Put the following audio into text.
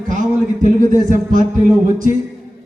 కావలికి తెలుగుదేశం పార్టీలో వచ్చి.